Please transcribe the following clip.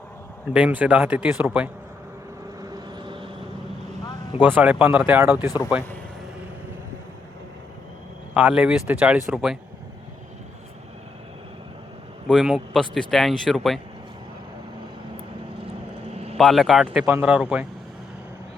ढेमसे 10 ते 30 रुपये. घोसाळे 15 ते 38 रुपये. आले 20 ते 40 रुपये. भुईमुग 35 ते 80 रुपये. पालक 8 ते 15 रुपये.